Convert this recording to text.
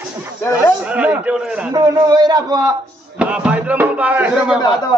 నువ్వు పోయిరా పో.